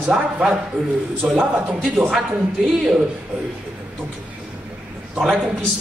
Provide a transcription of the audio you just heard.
Zola va tenter de raconter, donc, dans l'accomplissement.